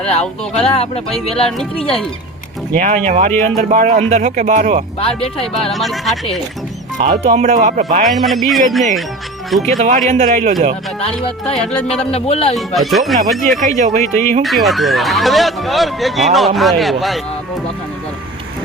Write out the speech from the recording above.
અરે આવતો ખરા, આપણે પછી વેલા નીકળી જાય. ત્યાં અહીંયા વાડી અંદર બહાર, અંદર હો કે બહાર હો? બહાર બેઠા, બહાર અમારી ફાટે હે. હાલ તો હમણાં આપણે ભાઈ મને બીવે જ નહીં. તું કે તો વાડી અંદર આવેલો જાવ. ભાઈ, તારી વાત થાય એટલે જ મેં તમને બોલાવી ભાઈ. ચોક ના ભજીએ ખાઈ જાવ પછી તો એ શું કહેવાતું હવે? હા, હમણાં આવ્યો. હા, બહુ બખાની કરો.